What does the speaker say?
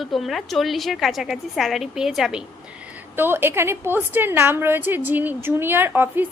তোমরা 40-এর কাছাকাছি স্যালারি পেয়ে যাবেই। তো এখানে পোস্টের নাম রয়েছে জুনিয়র অফিস।